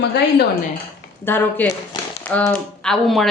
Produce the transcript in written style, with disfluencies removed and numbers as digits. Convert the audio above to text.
મગાવી લો ને, ધારો કે આવું મળે.